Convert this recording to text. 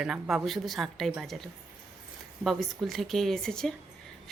না, বাবু শুধু শাকটাই বাজালো। বাবু স্কুল থেকে এসেছে।